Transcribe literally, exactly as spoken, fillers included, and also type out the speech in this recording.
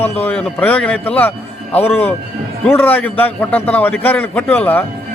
ಒಂದು ಏನು ಪ್ರಯೋಗ ಏನೈತಲ್ಲ, ಅವರು ಕ್ರೂಡರಾಗಿದ್ದಾಗ ಕೊಟ್ಟಂತ ನಾವು ಅಧಿಕಾರಿಯನ್ನು ಕೊಟ್ಟಿವಲ್ಲ.